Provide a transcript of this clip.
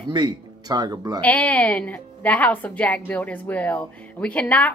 Me, Tiger Black. And the House of Jackbuilt as well. And we cannot